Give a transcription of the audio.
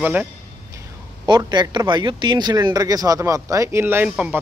है। और ट्रैक्टर भाइयों 3 सिलेंडर के साथ में आता है, इनलाइन पंप।